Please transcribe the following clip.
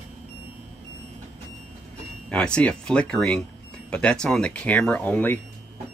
Now I see a flickering, but that's on the camera only.